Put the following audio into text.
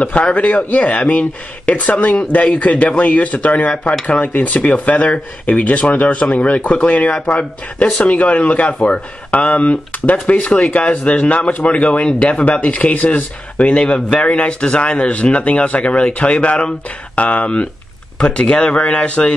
The prior video, yeah, I mean, it's something that you could definitely use to throw on your iPod, kind of like the Incipio Feather. If you just want to throw something really quickly on your iPod, that's something you go ahead and look out for. That's basically it, guys. There's not much more to go in depth about these cases. I mean, they have a very nice design. There's nothing else I can really tell you about them. Put together very nicely.